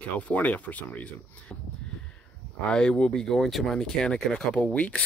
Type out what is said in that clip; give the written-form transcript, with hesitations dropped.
California for some reason. I will be going to my mechanic in a couple weeks.